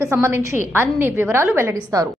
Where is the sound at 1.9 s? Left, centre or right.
Right.